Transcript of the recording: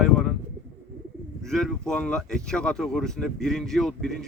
Hayvanın güzel bir puanla eke kategorisinde birinci.